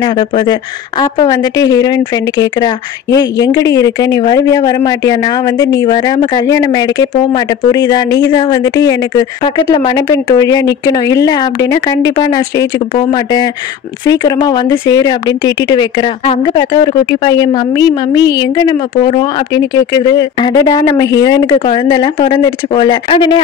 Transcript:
ஆக போகுது. அப்போ வந்துட்டு ஹீரோயின் ஃப்ரெண்டு கேட்குறா, ஏ எங்கடி இருக்க, நீ வருவியா வரமாட்டியா? நான் வந்து நீ வராம கல்யாண மேடைக்கே போக மாட்டேன், புரியுதா? நீ தான் வந்துட்டு எனக்கு பக்கத்துல மணப்பெண் தோழியா நிக்கணும், இல்லை அப்படின்னா கண்டிப்பா நான் ஸ்டேஜுக்கு போக மாட்டேன், சீக்கிரமா வந்து சேரு அப்படின்னு திட்டிட்டு வைக்கிறா. அங்க பார்த்தா ஒரு குட்டி பையன், மம்மி மம்மி எங்க நம்ம போறோம் அப்படின்னு கேக்குது. அடடா, நம்ம ஹீரோயினுக்கு குழந்தைலாம் பிறந்துடுச்சு போல. உடனே.